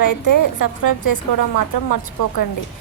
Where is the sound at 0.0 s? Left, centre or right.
Left.